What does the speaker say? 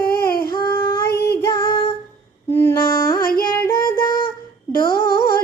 హాయిగా నా ఎడద.